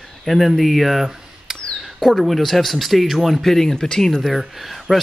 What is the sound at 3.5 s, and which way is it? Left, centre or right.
Speech, centre.